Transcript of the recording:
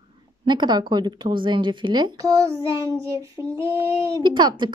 Ne kadar koyduk toz zencefili? Toz zencefili. Bir tatlı.